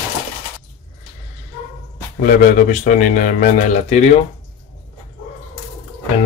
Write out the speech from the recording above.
Βλέπετε το πιστόνι είναι με ένα ελαττήριο, ενώ